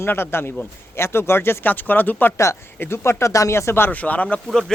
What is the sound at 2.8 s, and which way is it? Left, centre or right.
Speech, left.